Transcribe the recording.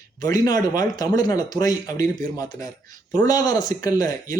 வெளிநாடு வாழ் தமிழர் நலத்துறை அப்படின்னு பேர் மாத்தினார். பொருளாதார சிக்கல்ல.